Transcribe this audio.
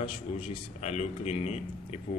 Ou jis ale ou clean li, epi.